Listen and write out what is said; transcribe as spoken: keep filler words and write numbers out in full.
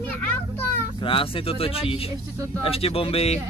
Krásně to točíš. Ještě to toč, Ještě bomby.